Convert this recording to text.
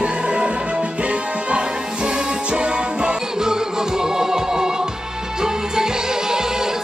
누구도.